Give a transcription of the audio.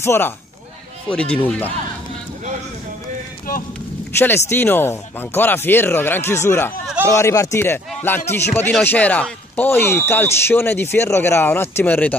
Fuori di nulla. Celestino, ma ancora Fierro, gran chiusura, prova a ripartire, l'anticipo di Nocera, poi calcione di Fierro che era un attimo in ritardo.